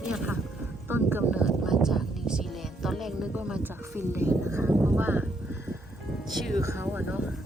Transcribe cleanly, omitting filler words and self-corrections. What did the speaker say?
เนี่ยค่ะ ต้นกำเนิดมาจากนิวซีแลนด์ ตอนแรกนึกว่ามาจากฟินแลนด์นะคะ เพราะว่า ชื่อเขาอะเนาะ